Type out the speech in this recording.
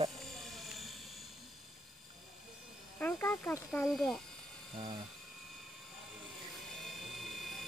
వెనకాల వస్తుంది.